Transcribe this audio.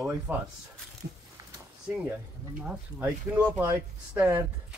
Hou hy vas. Sien jy? Hulle maak so. Hy knoop hy stert.